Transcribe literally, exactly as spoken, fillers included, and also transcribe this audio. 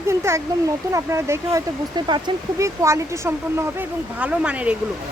কিন্তু একদম নতুন, আপনারা দেখে হয়তো বুঝতে পারছেন, খুবই কোয়ালিটি সম্পন্ন হবে এবং ভালো মানের এগুলো।